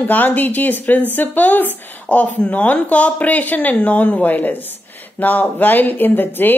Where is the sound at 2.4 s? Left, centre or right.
Left.